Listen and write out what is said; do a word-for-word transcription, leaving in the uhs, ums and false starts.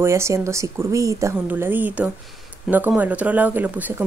Voy haciendo así curvitas, onduladitos, no como el otro lado que lo puse con